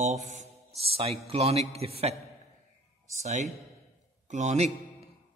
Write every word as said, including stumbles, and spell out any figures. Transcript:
Of cyclonic effect, cyclonic.